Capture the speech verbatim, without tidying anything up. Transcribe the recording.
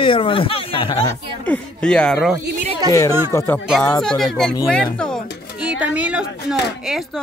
Hermano. Y arroz. Y mire, qué rico estos platos de comida. Del huerto. Y también los, no, estos.